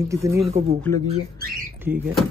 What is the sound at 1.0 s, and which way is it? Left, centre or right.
Speech, right.